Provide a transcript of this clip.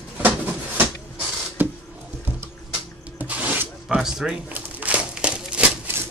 Box 3.